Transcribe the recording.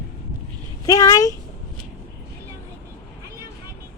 Say hi.